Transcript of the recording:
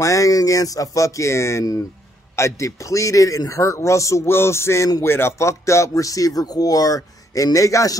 Playing against a depleted and hurt Russell Wilson with a fucked up receiver corps, and they got